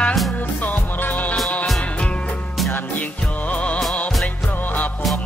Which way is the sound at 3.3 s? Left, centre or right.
Left.